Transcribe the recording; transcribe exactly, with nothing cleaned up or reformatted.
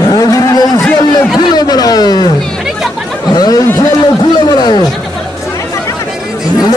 Kula Malaw. Kula Malaw.